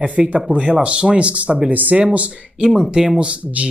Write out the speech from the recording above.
É feita por relações que estabelecemos e mantemos